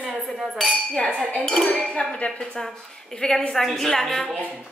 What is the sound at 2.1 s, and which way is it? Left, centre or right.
Dishes, left.